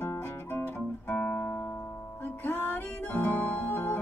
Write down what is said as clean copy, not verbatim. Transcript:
明かりの。